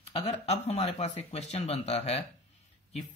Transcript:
अगर अब हमारे पास एक क्वेश्चन बनता है कि